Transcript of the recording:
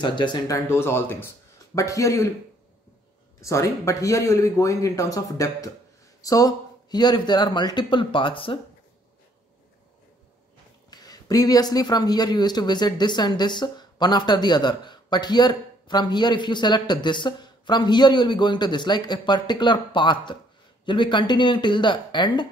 Adjacent and those all things. But here you will, sorry, but here you will be going in terms of depth. So here if there are multiple paths, previously from here you used to visit this and this one after the other, but here from here if you select this, from here you will be going to this, like a particular path. You'll be continuing till the end.